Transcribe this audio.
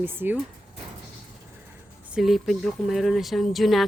Miss you. Silipin ko kung mayroon na siyang.